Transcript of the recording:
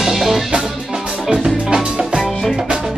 (no speech)